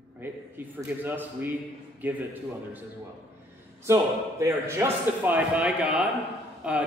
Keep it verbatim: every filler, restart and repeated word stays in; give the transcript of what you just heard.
Right? He forgives us, we give it to others as well. So, they are justified by God. Uh,